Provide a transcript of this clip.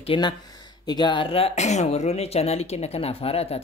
Kenna egaa har'a warroonni chaanaalii keenya kanaaf haaraa taatan.